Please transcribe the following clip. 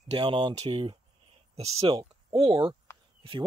down onto the silk. Or if you